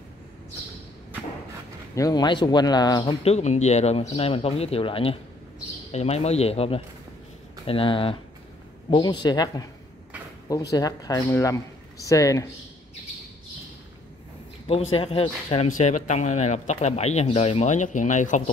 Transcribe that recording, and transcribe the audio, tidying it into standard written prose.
Những con máy xung quanh là hôm trước mình về rồi mà hôm nay mình không giới thiệu lại nha. Đây máy mới về hôm nay. Đây là 4CH nè, 4CH25C nè, 4CH25C bê tông này là tốc là 7 nha, đời mới nhất hiện nay không.